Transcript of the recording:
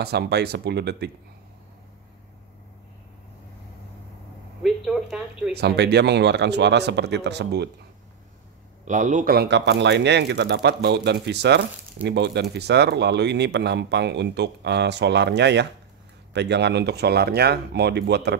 Sampai 10 detik. Sampai dia mengeluarkan suara seperti tersebut. Lalu kelengkapan lainnya yang kita dapat baut dan visor. Ini baut dan visor, lalu ini penampang untuk solarnya ya. Pegangan untuk solarnya mau dibuat.